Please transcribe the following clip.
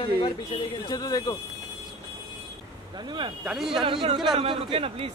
पीछे तो देखो। जानवी मैम, जानवी जी, जानवी जी, रुके ना, रुके, रुके ना प्लीज।